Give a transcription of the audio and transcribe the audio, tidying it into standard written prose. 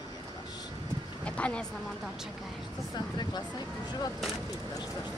Baš. E pa ne znam onda od čega je. Što sam ti rekla, sam u životu ne pitaš zašto.